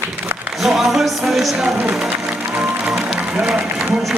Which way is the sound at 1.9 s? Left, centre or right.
Centre.